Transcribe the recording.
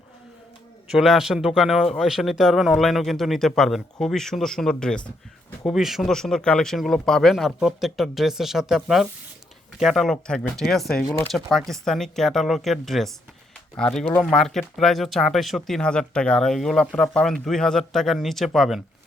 চলে আসেন দোকানে এসে নিতে পারবেন, অনলাইনেও কিন্তু নিতে পারবেন। খুবই সুন্দর সুন্দর ড্রেস, খুবই সুন্দর সুন্দর কালেকশনগুলো পাবেন। আর প্রত্যেকটা ড্রেসের সাথে আপনার ক্যাটালগ থাকবে, ঠিক আছে? এগুলো হচ্ছে পাকিস্তানি ক্যাটালগের ড্রেস। আর এগুলো মার্কেট প্রাইস হচ্ছে 2800 3000 টাকা। আর এগুলো আপনারা পাবেন 2000 টাকার নিচে পাবেন।